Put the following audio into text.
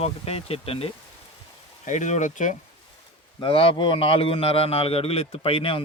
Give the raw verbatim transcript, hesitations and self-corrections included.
ఒకటే చెట్టు అండి. హైట్ చూడొచ్చు, దాదాపు నాలుగున్నర నాలుగు అడుగులు ఎత్తు పైనే ఉంది.